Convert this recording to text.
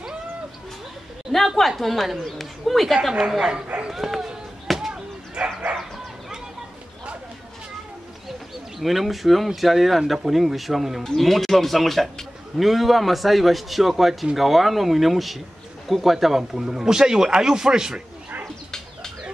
Nakwata umwana mwine mushi. Kumwikatamo umwana. Mwine mushi, uyo muti alelandapo ningwishiba mwine mushi. Muti wa musango shani? Ni uyu ba Masai bashitisha kwati nga wanwa mwine mushi kukwata bampundu mwine. Bushe iwe, are you foolish?